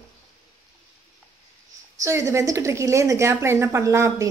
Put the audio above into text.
So இது வெந்துக்கிட்டு இருக்கையிலே இந்த கேப்பில் என்ன பண்ணலாம்.